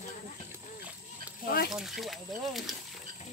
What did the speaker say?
แพงคนสวยเด้